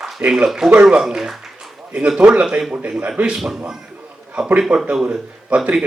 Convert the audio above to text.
எங்களை புகழ்வாங்க, எங்கள் தோளில் கை போட்டு எங்களை அட்வைஸ் பண்ணுவாங்க. அப்படிப்பட்ட ஒரு பத்திரிகை.